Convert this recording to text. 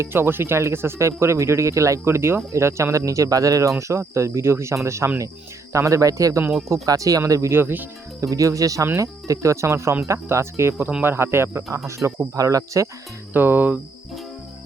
দেখছো অবশ্যই চ্যানেলটিকে সাবস্ক্রাইব করে ভিডিওটিকে একটি লাইক করে দিও। এটা হচ্ছে আমাদের নিচের বাজারের অংশ, তো বিডিও অফিস আমাদের সামনে। তো আমাদের বাড়ি থেকে একদম খুব কাছেই আমাদের বিডিও অফিস। তো বিডিও অফিসের সামনে দেখতে পাচ্ছ আমার ফর্মটা। তো আজকে প্রথমবার হাতে আসলো, খুব ভালো লাগছে। তো।